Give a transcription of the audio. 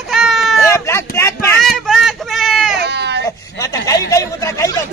ஏய், black black man. Black man. மத்த கை கை ஊத்துறா, கை.